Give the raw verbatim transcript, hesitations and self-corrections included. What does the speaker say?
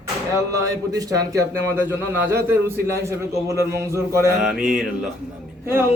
হে আল্লাহ, এই প্রতিষ্ঠানকে আপনি আমাদের জন্য নাজাতের উসিলা হিসেবে কবুল আর মঞ্জুর করেন। আমিন, আল্লাহুম্মা আমিন। হে আল্লাহ।